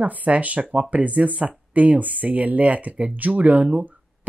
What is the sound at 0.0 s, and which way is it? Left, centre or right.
Speech, right.